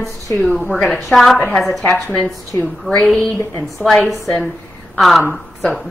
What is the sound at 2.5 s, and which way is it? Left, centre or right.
Speech, left.